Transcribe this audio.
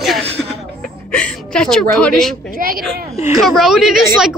That's your punishment. Drag it around. Corroded is like.